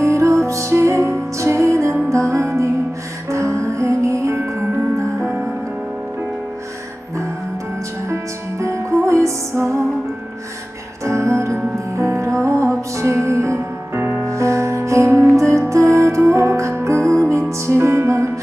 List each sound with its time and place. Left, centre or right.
0.0 s music: right
5.2 s music: right
8.1 s music: right
11.0 s music: right
14.0 s music: right
14.3 s music: right
17.7 s music: right